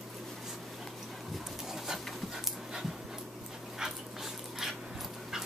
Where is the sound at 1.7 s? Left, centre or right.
Centre.